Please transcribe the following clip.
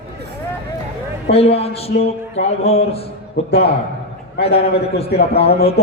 पैलवान श्लोक काळभोर उद्धार मैदानामध्ये कुस्तीला प्रारंभ होतो.